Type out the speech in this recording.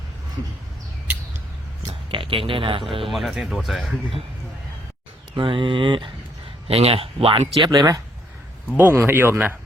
แกะเก่งด้วยนะ ตัวมันน่ะโดดใส่ นี่ ยังไง หวานเจี๊ยบเลยไหม บุ้งให้โยมนะ